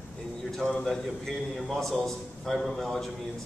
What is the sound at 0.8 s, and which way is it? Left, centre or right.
A man's voice, centre.